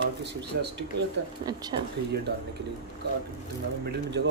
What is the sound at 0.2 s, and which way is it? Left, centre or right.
Speech, right.